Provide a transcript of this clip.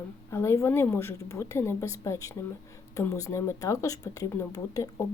Але й вони можуть бути небезпечними, тому з ними також потрібно бути обережним.